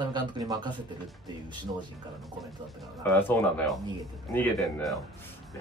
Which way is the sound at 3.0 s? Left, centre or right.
Centre.